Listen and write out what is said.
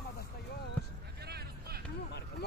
Достаешь.